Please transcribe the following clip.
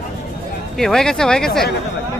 কি হয়ে গেছে? হয়ে গেছে।